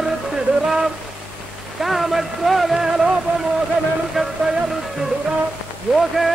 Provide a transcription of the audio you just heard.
அறுத்திடுறாம். காமக்ரோத லோபமோகமெனும் கட்டையறுத்திடுறாம். யோக.